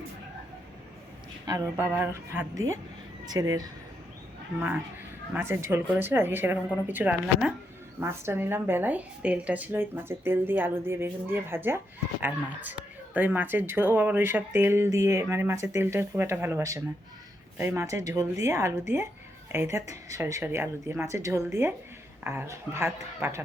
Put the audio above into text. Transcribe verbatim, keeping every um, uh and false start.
আর ওর বাবার হাত দিয়ে ছেলের মা মাছের ঝোল করেছিল। আজকে সেরকম কোনো কিছু রান্না না, মাছটা নিলাম বেলায়, তেলটা ছিল ওই মাছের তেল দিয়ে আলু দিয়ে বেগুন দিয়ে ভাজা আর মাছ। তো ওই মাছের ঝোল, ও আবার ওই সব তেল দিয়ে, মানে মাছের তেলটা খুব একটা ভালোবাসে না, তাই মাছের ঝোল দিয়ে আলু দিয়ে, এই ধ্যাত সরি সরি আলু দিয়ে মাছের ঝোল দিয়ে আর ভাত পাঠানো।